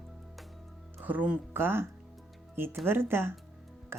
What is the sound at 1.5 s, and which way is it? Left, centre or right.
Speech, right.